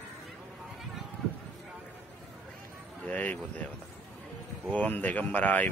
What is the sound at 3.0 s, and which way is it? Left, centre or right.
Speech, centre.